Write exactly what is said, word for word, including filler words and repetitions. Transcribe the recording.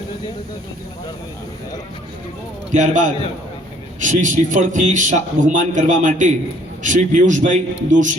ત્યારબાદ શ્રી શ્રીફળથી શા- બહુમાન કરવા માટે શ્રી પિયુષભાઈ દોશી.